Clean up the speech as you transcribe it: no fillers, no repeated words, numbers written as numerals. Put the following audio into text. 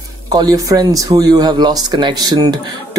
Call your friends who you have lost connection to.